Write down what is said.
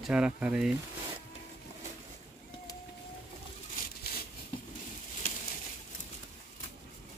चारा खा रहे हैं।